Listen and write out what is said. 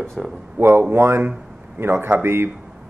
Well, one, you know, Khabib.